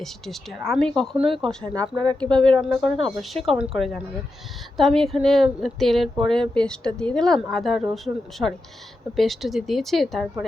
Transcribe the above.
বেশি টেস্টি। আর আমি কখনোই কষাই না। আপনারা কীভাবে রান্না করেন অবশ্যই কমেন্ট করে জানাবেন। তো আমি এখানে তেলের পরে পেস্টটা দিয়ে দিলাম, আদা রসুন সরি পেস্টটা যে দিয়েছি, তারপরে।